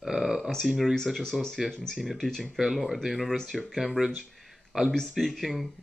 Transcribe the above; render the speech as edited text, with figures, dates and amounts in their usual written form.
a senior research associate and senior teaching fellow at the University of Cambridge. I'll be speaking